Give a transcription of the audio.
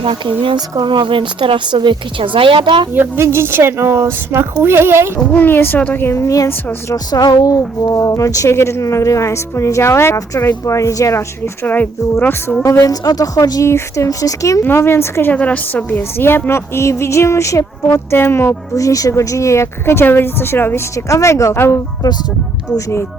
Takie mięsko, no więc teraz sobie Kycia zajada. Jak widzicie, no smakuje jej. Ogólnie jest to takie mięso z rosołu, bo no dzisiaj, kiedy to nagrywam, jest poniedziałek, a wczoraj była niedziela, czyli wczoraj był rosół. No więc o to chodzi w tym wszystkim. No więc Kycia teraz sobie zje. No i widzimy się potem o późniejszej godzinie, jak Kycia będzie coś robić ciekawego. Albo po prostu później.